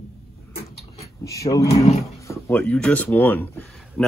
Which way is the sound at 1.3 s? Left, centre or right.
Left.